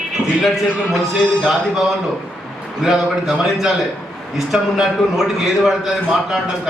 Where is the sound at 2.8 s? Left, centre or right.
Centre.